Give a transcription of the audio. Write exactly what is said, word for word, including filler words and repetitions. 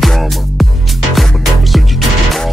Drama. Keep it coming, I'ma send you to your mama.